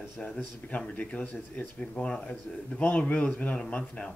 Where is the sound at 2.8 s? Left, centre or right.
Left.